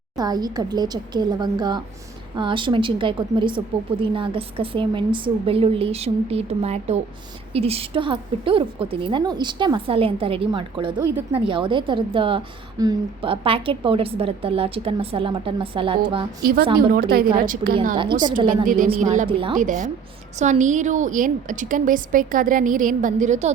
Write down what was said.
ಕಾಯಿ, ಕಡಲೆ, ಚಕ್ಕೆ, ಲವಂಗ, ಹಸಿಮೆಣ್ಸಿನ್ಕಾಯಿ, ಕೊತ್ತಂಬರಿ ಸೊಪ್ಪು, ಪುದೀನ, ಗಸಗಸೆ, ಮೆಣಸು, ಬೆಳ್ಳುಳ್ಳಿ, ಶುಂಠಿ, ಟೊಮ್ಯಾಟೊ ಇದಿಷ್ಟು ಹಾಕಿಬಿಟ್ಟು ರುಬ್ಕೋತೀನಿ. ನಾನು ಇಷ್ಟೇ ಮಸಾಲೆ ಅಂತ ರೆಡಿ ಮಾಡ್ಕೊಳ್ಳೋದು. ಇದಕ್ಕೆ ನಾನು ಯಾವುದೇ ಥರದ ಪ್ಯಾಕೆಟ್ ಪೌಡರ್ಸ್ ಬರುತ್ತಲ್ಲ, ಚಿಕನ್ ಮಸಾಲ, ಮಟನ್ ಮಸಾಲ ಅಥವಾ ಇವಾಗ ನೀವು ನೋಡ್ತಾ ಇದ್ದೀರಾ, ಚಿಕನ್ ಆಲ್ಮೋಸ್ಟ್ ಬೆಂದಿದೆ, ನೀರೆಲ್ಲ ಬಿಟ್ಟಿದೆ. ಸೊ ಆ ನೀರು ಏನು ಚಿಕನ್ ಬೇಯಿಸ್ಬೇಕಾದ್ರೆ ಆ ನೀರು ಏನು ಬಂದಿರುತ್ತೋ.